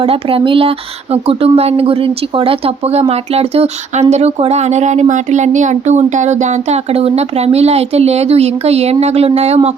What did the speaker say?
కూడా ప్రమీల కుటుంబాన్ని గురించి కూడా తప్పుగా మాట్లాడుతూ అందరూ కూడా అనరాని మాటలన్నీ అంటూ ఉంటారు. దాంతో అక్కడ ఉన్న ప్రమీల అయితే లేదు, ఇంకా ఏం నగలు ఉన్నాయో మాకు.